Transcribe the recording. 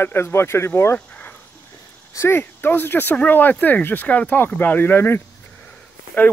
As much anymore. See, those are just some real life things. Just got to talk about it, you know what I mean?